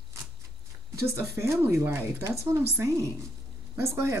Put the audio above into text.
Just a family life. That's what I'm saying. Let's go ahead.